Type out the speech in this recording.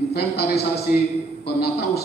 Inventarisasi,